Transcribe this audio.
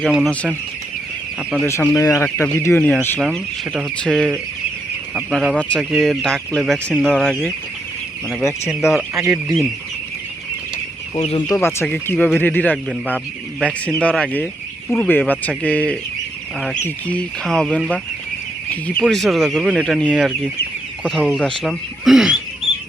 কেমন আছেন? আপনাদের সামনে আর একটা ভিডিও নিয়ে আসলাম। সেটা হচ্ছে আপনারা বাচ্চাকে ডাকলে ভ্যাকসিন দেওয়ার আগে, মানে ভ্যাকসিন দেওয়ার আগের দিন পর্যন্ত বাচ্চাকে কিভাবে রেডি রাখবেন বা ভ্যাকসিন দেওয়ার আগে পূর্বে বাচ্চাকে কি কি খাওয়াবেন বা কি কি পরিচর্যা করবেন, এটা নিয়ে আর কি কথা বলতে আসলাম।